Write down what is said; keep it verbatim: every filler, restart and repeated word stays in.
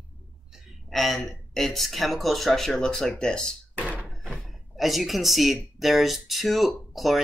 And its chemical structure looks like this. As you can see, there's two chlorine.